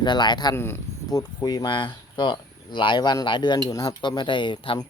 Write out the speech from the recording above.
หลายๆท่านพูดคุยมาก็หลายวันหลายเดือนอยู่นะครับ ก็ไม่ได้ทำ